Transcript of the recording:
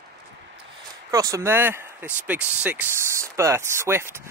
Across from there, this big six-berth Swift.